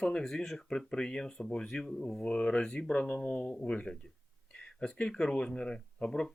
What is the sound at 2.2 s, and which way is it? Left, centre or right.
Speech, left.